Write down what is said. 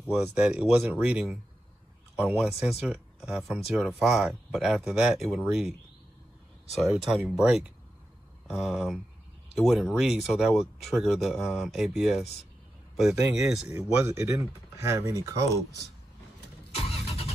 Was that it wasn't reading on one sensor from 0 to 5, but after that it would read. So every time you brake, it wouldn't read, so that would trigger the ABS. But the thing is, it didn't have any codes.